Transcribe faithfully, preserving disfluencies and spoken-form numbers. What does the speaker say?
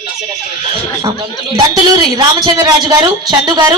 దంతులూరి రామచంద్రరాజు గారు, చందు గారు.